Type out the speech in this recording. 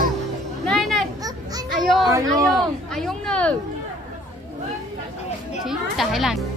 नै नै आयं आयं आयंनो दाहाय लां।